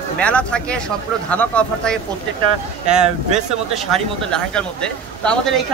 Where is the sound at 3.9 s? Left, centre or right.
Centre.